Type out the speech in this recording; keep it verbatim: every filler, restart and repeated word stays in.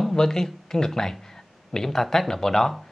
Với cái cái ngực này để chúng ta tác động vào đó.